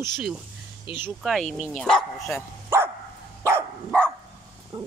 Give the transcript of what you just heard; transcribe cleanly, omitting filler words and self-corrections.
Ушил и жука, и меня уже.